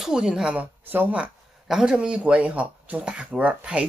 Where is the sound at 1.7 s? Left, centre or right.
Centre.